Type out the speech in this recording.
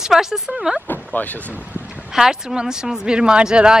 Başlasın mı? Başlasın. Her tırmanışımız bir macera.